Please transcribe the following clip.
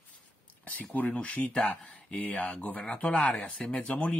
Sicuro in uscita e ha governato l'area, 6,5 a Molina.